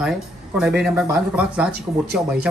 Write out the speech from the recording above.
Đấy, con này bên em đang bán cho các bác giá chỉ có 1.700.000.